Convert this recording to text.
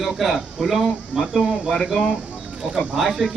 ఒక కులం, మతం, వర్గం, ఒక భాషకి.